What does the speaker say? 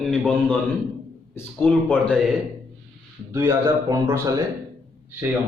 নিবন্ধন স্কুল পর্যায়ে 2015 সালে সেই।